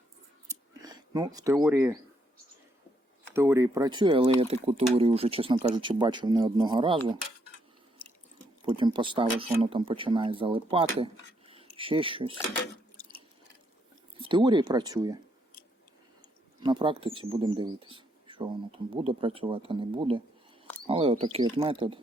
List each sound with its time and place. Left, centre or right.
0.4 s a sound: centre
3.3 s speech: centre
8.0 s drip: centre
8.6 s speech: right
14.2 s speech: centre
16.6 s speech: centre